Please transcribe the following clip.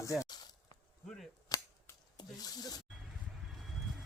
그래.